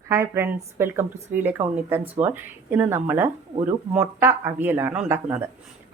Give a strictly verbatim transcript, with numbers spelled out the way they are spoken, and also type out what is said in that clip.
Hi friends, welcome to Sreelekha Unnithan's World. ഇന്ന് നമ്മൾ ഒരു മുട്ട അവിയലാണ് ഉണ്ടാക്കുന്നത്.